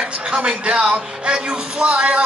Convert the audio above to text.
Coming down, and you fly out.